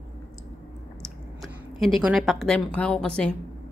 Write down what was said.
Hindi ko na ipakita yung mukha ko kasi.